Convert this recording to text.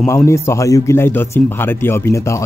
गुमाउने सहयोगीलाई दक्षिण भारतीय अभिनेता।